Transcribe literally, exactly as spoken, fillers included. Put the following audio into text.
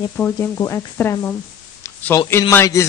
Nepôjdem ku extrémom. So in my